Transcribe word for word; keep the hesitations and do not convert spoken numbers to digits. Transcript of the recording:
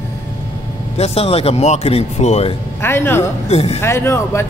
That sounds like a marketing ploy. I know, I know, but.